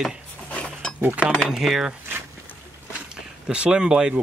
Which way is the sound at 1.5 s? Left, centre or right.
Centre.